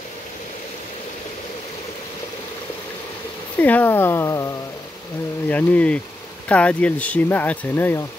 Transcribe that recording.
فيها يعني قاعة ديال الاجتماعات هنايا.